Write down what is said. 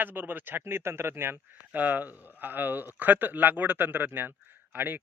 त्याचबरोबर छाटणी तंत्रज्ञान, खत लागवड तंत्रज्ञान आणि.